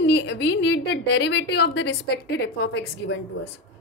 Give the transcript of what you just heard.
We need the derivative of the respected f of x given to us.